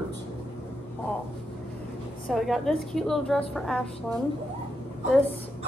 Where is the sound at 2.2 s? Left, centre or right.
Centre.